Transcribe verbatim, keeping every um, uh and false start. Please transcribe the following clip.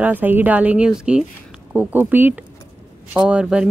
सही डालेंगे उसकी कोकोपीट और वर्मी।